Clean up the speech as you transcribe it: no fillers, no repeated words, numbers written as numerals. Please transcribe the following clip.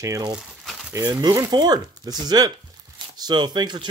Channel. And moving forward, this is it. So thanks for tuning.